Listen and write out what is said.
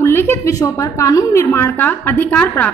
उल्लिखित विषयों पर कानून निर्माण का अधिकार प्राप्त।